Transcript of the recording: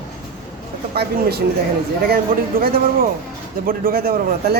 তো piping machine দেখেন, এই যে এটাকে আমি বডি ঢোকাইতে পারবো, যে বডি ঢোকাইতে পারবো না, তাহলে।